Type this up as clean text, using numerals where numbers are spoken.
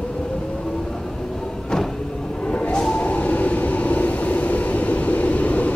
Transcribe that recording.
(no speech)